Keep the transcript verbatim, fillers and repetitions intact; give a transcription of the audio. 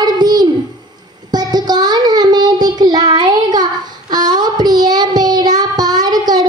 दीन, पथ कौन हमें दिखलाएगा। आओ प्रिय बेड़ा पार करो।